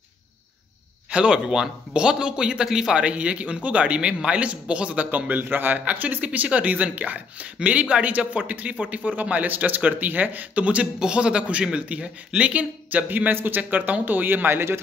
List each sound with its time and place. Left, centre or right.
1.1 s a man's voice: centre
3.0 s a man's voice: right
5.3 s a man's voice: right